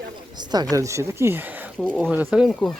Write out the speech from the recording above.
Ось так, глядачі, такий був огляд ринку.